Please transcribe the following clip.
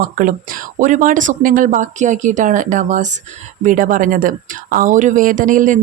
മക്കളും. ഒരുപാട് സ്വപ്നങ്ങൾ ബാക്കിയാക്കിയിട്ടാണ് നവാസ് വിട പറഞ്ഞത്. ആ ഒരു വേദനയിൽ നിന്ന്.